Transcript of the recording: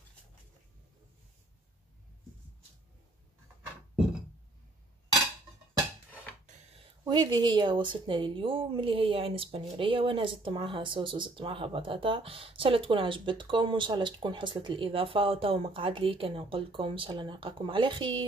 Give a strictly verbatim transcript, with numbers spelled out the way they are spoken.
وهذه هي وصفتنا لليوم اللي هي عين اسبانيوليه، وأنا زدت معاها صوص وزدت معاها بطاطا. ان شاء الله تكون عجبتكم وان شاء الله تكون حصلت الإضافة. وتو مقعد لي كان نقول لكم ان شاء الله نلقاكم على خير.